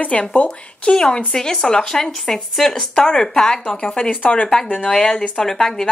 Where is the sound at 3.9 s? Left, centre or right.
Left.